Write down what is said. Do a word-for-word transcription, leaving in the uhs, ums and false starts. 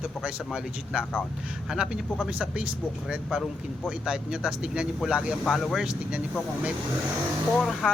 Po kayo sa mga legit na account. Hanapin niyo po kami sa Facebook, Red Parunquin po. I-type niyo, tapos tignan niyo po lagi ang followers. Tignan niyo po kung may four hundred.